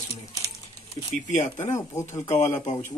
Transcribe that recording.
इसमें जो पीपी आता है ना, बहुत हल्का वाला पाउच।